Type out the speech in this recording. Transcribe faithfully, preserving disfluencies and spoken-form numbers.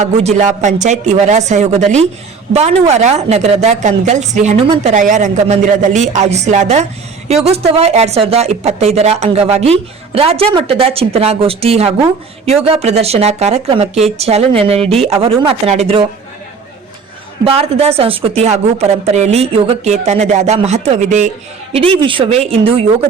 ಹಾಗೂ ಜಿಲ್ಲಾ ಪಂಚಾಯತ್ ಇವರ ಸಹಯೋಗದಲ್ಲಿ ಭಾನುವಾರ ನಗರದ ಕಂದಗಲ್ ಶ್ರೀ ಹನುಮಂತರಾಯ ರಂಗಮಂದಿರದಲ್ಲಿ ಆಯೋಜಿಸಲಾದ ಯೋಗೋತ್ಸವ ಎರಡ್ ಸಾವಿರದ ಇಪ್ಪತ್ತೈದರ ಅಂಗವಾಗಿ ರಾಜ್ಯ ಮಟ್ಟದ ಚಿಂತನಾಗೋಷ್ಠಿ ಹಾಗೂ ಯೋಗ ಪ್ರದರ್ಶನ ಕಾರ್ಯಕ್ರಮಕ್ಕೆ ಚಾಲನೆ ನೀಡಿ ಅವರು ಮಾತನಾಡಿದರು. ಭಾರತದ ಸಂಸ್ಕೃತಿ ಹಾಗೂ ಪರಂಪರೆಯಲ್ಲಿ ಯೋಗಕ್ಕೆ ತನ್ನದೇ ಆದ ಮಹತ್ವವಿದೆ. ಇಡೀ ವಿಶ್ವವೇ ಇಂದು ಯೋಗ.